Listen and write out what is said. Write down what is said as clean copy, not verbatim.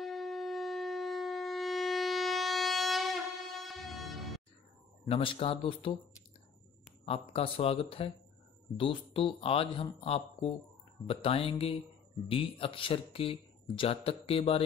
नमस्कार दोस्तों, आपका स्वागत है। दोस्तों आज हम आपको बताएंगे डी अक्षर के जातक के बारे।